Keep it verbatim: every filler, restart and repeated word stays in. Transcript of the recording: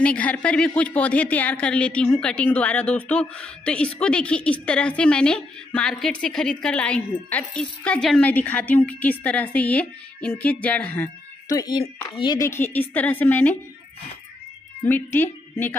अपने घर पर भी कुछ पौधे तैयार कर लेती हूँ कटिंग द्वारा दोस्तों। तो इसको देखिए इस तरह से मैंने मार्केट से खरीद कर लाई हूँ। अब इसका जड़ मैं दिखाती हूँ कि किस तरह से ये इनके जड़ हैं। तो इन ये देखिए इस तरह से मैंने मिट्टी निकाल।